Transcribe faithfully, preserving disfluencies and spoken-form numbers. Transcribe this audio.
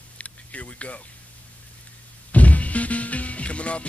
Here we go. Coming off.